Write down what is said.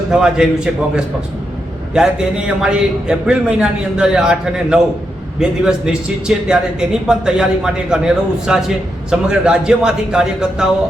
થવા જઈ રહ્યું છે કોંગ્રેસ પક્ષનું, ત્યારે તેની અમારી એપ્રિલ મહિનાની અંદર 8 અને 9 2 દિવસ નિશ્ચિત છે. ત્યારે તેની પણ તૈયારી માટે એક અનેરો ઉત્સાહ છે. સમગ્ર રાજ્યમાંથી કાર્યકર્તાઓ.